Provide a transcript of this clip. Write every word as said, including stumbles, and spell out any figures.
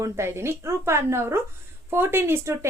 ಇದ್ದೀನಿ. ರೂಪಾ ಅನ್ನೋರು ಫೋರ್ಟೀನ್ ಇಷ್ಟು.